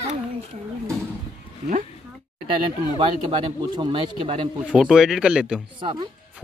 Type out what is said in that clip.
ना? Talent mobile के बारे में पूछो, मैच के बारे में पूछो, फोटो एडिट कर लेते हो? सब।